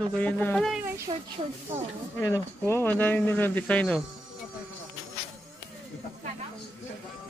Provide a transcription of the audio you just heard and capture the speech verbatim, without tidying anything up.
Ayan na. Pala may short short pa. Oh. Ayan oh. Wow, ang dami nila design oh.